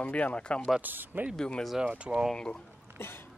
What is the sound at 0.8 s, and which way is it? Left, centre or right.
Speech, right.